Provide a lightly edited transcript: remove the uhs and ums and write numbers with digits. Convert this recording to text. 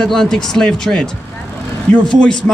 Atlantic slave trade. Your voice.